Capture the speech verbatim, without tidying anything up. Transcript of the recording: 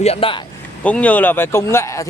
Hiện đại cũng như là về công nghệ.